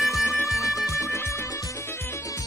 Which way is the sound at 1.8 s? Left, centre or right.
Left.